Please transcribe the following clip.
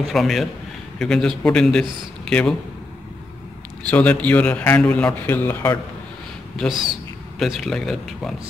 From here you can just put in this cable so that your hand will not feel hurt. Just press it like that once.